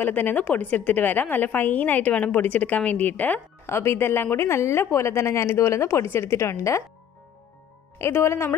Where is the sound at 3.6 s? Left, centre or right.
Left.